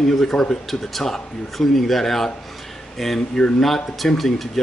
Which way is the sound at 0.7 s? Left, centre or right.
Centre.